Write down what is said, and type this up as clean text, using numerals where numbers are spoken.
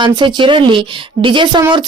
माणसे चिरडली. डीजे समोर.